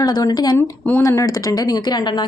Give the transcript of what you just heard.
ഉള്ളത് കൊണ്ടിട്ട് ഞാൻ 3 എണ്ണം എടുത്തിട്ടുണ്ട്. നിങ്ങൾക്ക് രണ്ടെണ്ണം.